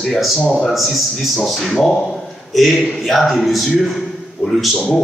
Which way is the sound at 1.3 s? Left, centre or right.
Centre.